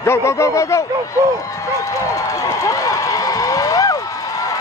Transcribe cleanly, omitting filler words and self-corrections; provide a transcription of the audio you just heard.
Go, go, go, go, go! Go, go, go, go!